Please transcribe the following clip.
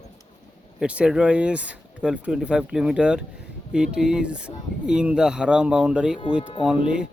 Its area is 1225 kilometer. It is in the Haram boundary with only